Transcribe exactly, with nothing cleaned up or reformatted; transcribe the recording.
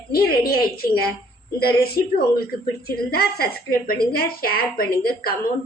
நீ ரெடி ஆயிடுச்சுங்க. இந்த ரெசிபி உங்களுக்கு பிடிச்சிருந்தா சப்ஸ்கிரைப் பண்ணுங்கள், ஷேர் பண்ணுங்கள், கமெண்ட்.